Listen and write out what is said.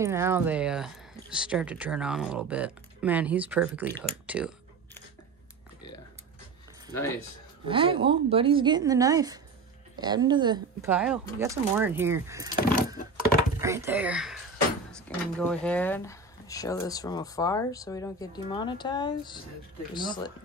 Now they start to turn on a little bit. Man, he's perfectly hooked too. Yeah. Nice. All right, well, Buddy's getting the knife. Add him to the pile. We got some more in here. Right there. Just gonna go ahead, show this from afar so we don't get demonetized. Just slip.